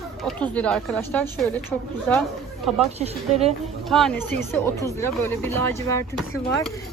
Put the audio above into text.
30 lira arkadaşlar. Şöyle çok güzel tabak çeşitleri. Tanesi ise 30 lira. Böyle bir lacivertimsi var.